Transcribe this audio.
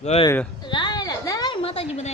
જય. જય માતાજી બધા.